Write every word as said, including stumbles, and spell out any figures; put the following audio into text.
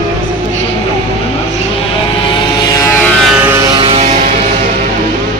C'était Chevillant quand même, hein.